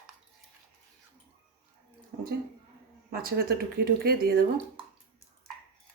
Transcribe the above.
মাছের ভেতর ঢুকিয়ে ঢুকিয়ে দিয়ে দেবো।